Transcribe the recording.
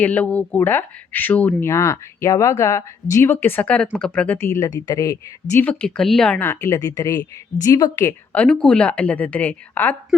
ಎಲ್ಲವೂ ಕೂಡ ಶೂನ್ಯ. ಯಾವಾಗ ಜೀವಕ್ಕೆ ಸಕಾರಾತ್ಮಕ ಪ್ರಗತಿ ಇಲ್ಲದಿದ್ದರೆ, ಜೀವಕ್ಕೆ ಕಲ್ಯಾಣ ಇಲ್ಲದಿದ್ದರೆ, ಜೀವಕ್ಕೆ ಅನುಕೂಲ ಇಲ್ಲದಿದ್ದರೆ, ಆತ್ಮ.